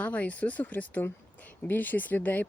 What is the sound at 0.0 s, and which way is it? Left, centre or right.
Speech, left.